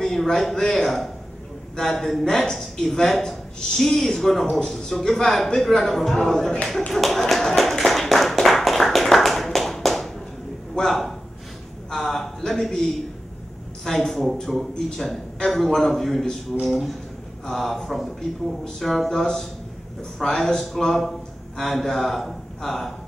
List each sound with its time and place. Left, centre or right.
0.0 s a man's voice: centre
6.9 s tap: centre
10.7 s a sound: centre
13.8 s a man's voice: centre